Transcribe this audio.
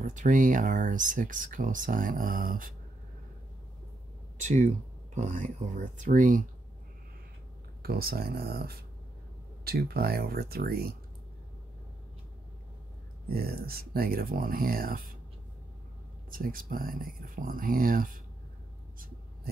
Over 3, r is 6 cosine of 2 pi over 3, cosine of 2 pi over 3 is negative 1/2, 6 pi negative 1/2,